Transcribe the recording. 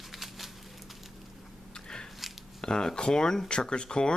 Corn, trucker's corn.